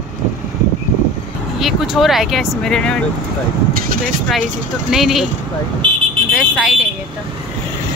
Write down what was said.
ये कुछ हो रहा है क्या इसमें? Best price है तो नहीं, बेस्ट साइड है ये तो।